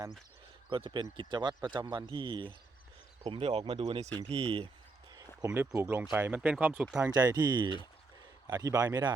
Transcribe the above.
ก็จะเป็นกิจวัตรประจำวันที่ ผมได้ออกมาดูในสิ่งที่ ผมได้ปลูกลงไป มันเป็นความสุขทางใจที่ อธิบายไม่ได้